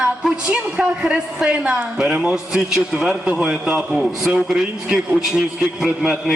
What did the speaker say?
Кучинка Христина. Переможці четвертого етапу всеукраїнських учнівських предметних.